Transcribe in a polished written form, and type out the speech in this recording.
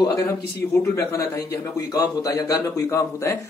अगर हम किसी होटल में खाना खाएंगे, हमें कोई काम होता है या घर में कोई काम होता है।